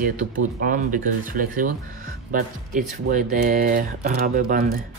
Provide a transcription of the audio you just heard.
To put on because it's flexible, but it's where the rubber band.